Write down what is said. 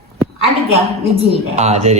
அடிக்க மிச்சியில. சரி.